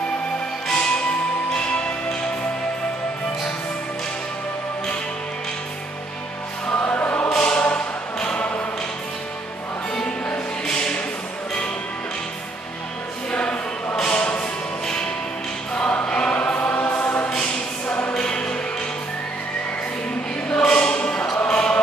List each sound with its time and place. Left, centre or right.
1.5 s music: left
6.7 s music: left
7.3 s choir: left
7.6 s music: left
10.0 s music: left
13.3 s choir: left
14.0 s music: left
15.7 s choir: left
16.5 s choir: left
17.8 s music: left
18.1 s music: left
20.4 s music: left
21.5 s basketball bounce: left